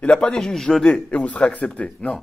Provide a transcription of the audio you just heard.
Il n'a pas dit juste jeûner et vous serez accepté. Non.